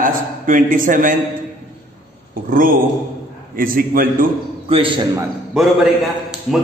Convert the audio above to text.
Last 27th row is equal to question mark. बरोबर आहे का? मग.